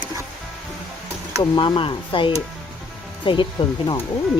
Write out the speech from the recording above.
ต้มมาม่าใส่เห็ดเผิ่งพี่น้องโอ้ย